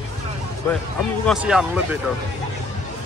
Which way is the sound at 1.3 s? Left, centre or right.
Centre.